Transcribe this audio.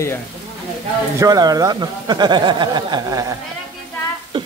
Yo la verdad no. Pero quizá.